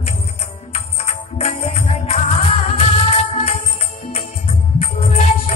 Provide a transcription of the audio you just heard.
तुळशी.